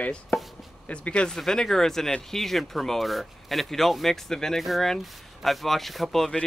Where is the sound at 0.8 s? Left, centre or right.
Left.